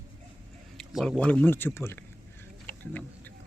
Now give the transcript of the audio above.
వాళ్ళకి ముందు చెప్పు వాళ్ళకి.